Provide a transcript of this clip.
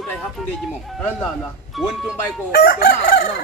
Tawi hakkundeeji mon. Ella ala. Woni tun ɓay ko ɓiɗɗo ma. Naam.